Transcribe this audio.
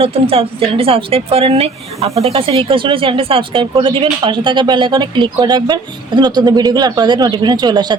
নতুন চ্যানেলটি সাবস্ক্রাইব করেন নাই, আপনাদের কাছে রিকোয়েস্ট হলে চ্যানেলটি সাবস্ক্রাইব করে দিবেন, পাশে থাকা বেল আইকনে ক্লিক করে রাখবেন, যাতে নতুন নতুন ভিডিওগুলো আপনাদের নোটিফিকেশন চলে আসে।